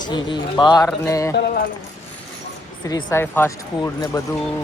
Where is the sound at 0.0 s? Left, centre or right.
Centre.